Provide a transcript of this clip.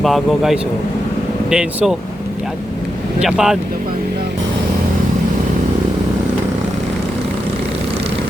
Bago guys, oh. Denso. Yan. Japan. Japan lang.